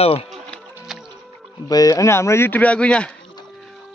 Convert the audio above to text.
अब अनि हाम्रो युट्युब आएको यहाँ।